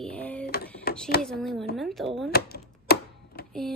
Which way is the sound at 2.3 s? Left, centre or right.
Left.